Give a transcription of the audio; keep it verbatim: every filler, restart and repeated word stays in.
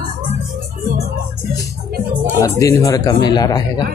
और दिन भर का मेला रहेगा।